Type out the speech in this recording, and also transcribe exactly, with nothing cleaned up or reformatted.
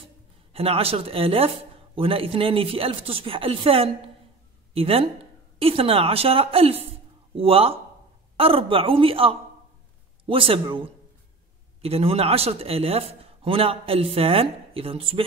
هنا عشرة آلاف وهنا اثنان في ألف تصبح ألفان، إذن اثنا عشر ألف وأربعمائة وسبعون. إذن هنا عشرة آلاف، هنا ألفان، إذن تصبح.